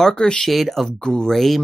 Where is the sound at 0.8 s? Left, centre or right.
Centre.